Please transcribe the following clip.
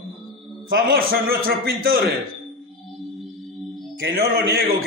Famosos nuestros pintores. Que no lo niego.